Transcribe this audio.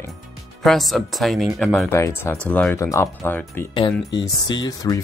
Press Obtaining IMMO Data to load and upload the NEC